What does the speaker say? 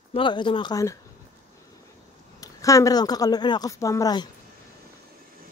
Magacooda ma aqaana. Kaamiradan ka qalluucinaa, qof baa maraya.